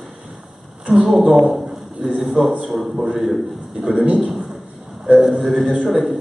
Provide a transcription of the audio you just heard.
Toujours dans les efforts sur le projet économique, vous avez bien sûr la